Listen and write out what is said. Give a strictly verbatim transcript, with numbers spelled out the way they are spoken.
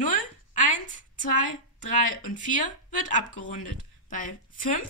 null, eins, zwei, drei und vier wird abgerundet. Bei fünf.